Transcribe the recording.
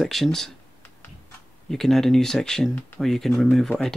Sections. You can add a new section, or you can remove or edit.